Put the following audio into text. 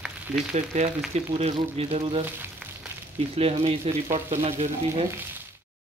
देख सकते हैं आप इसके पूरे रूट जिधर उधर, इसलिए हमें इसे रिपोर्ट करना ज़रूरी है।